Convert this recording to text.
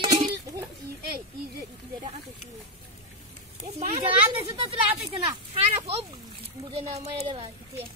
এই যেটা আতেছি। আতেছে তো তুলে আতেছে না। খানা খুব বুঝে না, মারা গেল।